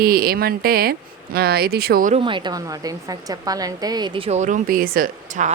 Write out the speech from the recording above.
ఏమంటే ఇది showroom item అనమాట. ఇన్ఫ్యాక్ట్ చెప్పాలంటే ఇది షోరూమ్ పీస్. చాలా.